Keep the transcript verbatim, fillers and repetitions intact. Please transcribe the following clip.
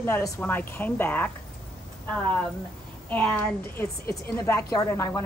Notice when I came back, um, and it's, it's in the backyard, and I want